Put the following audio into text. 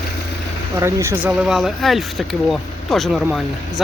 Раніше заливали ельф таке во, теж нормально.